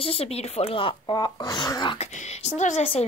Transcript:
This is a beautiful rock. Sometimes I say